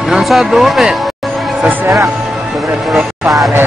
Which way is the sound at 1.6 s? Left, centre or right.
Right.